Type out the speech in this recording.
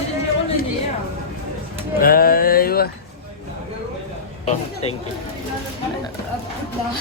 Aywa. Oh, thank you.